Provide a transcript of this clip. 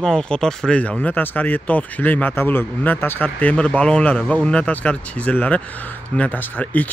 6 qator freza, undan tashqari 7 ot kuchli motoblok, undan tashqari temir ballonlari va undan tashqari chizillari, undan tashqari.